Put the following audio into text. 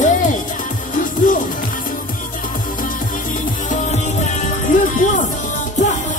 Et tu tournes. Le point.